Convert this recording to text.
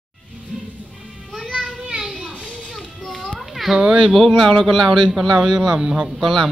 Thôi bố không lau đâu, con lau đi, con lau làm học, con làm.